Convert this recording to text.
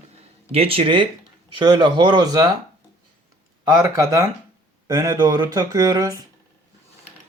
Geçirip şöyle horoza arkadan öne doğru takıyoruz.